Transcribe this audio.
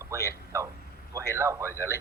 บ่เห็นเจ้า บ่เห็นลาว ข้อยก็เลย